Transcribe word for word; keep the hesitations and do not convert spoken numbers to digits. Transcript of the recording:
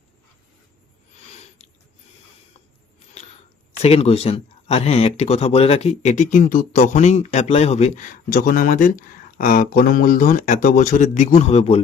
Second question, আর হ্যাঁ, একটি কথা বলে রাখি, এটি কিন্তু তখনই অ্যাপ্লাই হবে যখন আমাদের কোনো মূলধন এত বছরে দ্বিগুণ হবে বলবে।